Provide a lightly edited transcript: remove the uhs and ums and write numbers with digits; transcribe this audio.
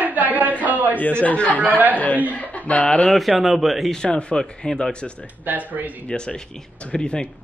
I gotta tell my sister, bro. Yeah. Nah, I don't know if y'all know, but he's trying to fuck Handog's sister. That's crazy. Yes, sir. So who do you think?